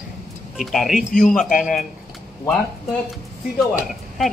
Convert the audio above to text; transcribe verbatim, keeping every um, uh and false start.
Kita review makanan warteg Sidowarek.